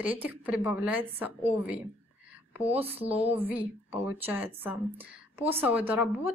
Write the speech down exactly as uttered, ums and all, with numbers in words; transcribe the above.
Третьих прибавляется ovi. Poslovi получается. Posao — это работа.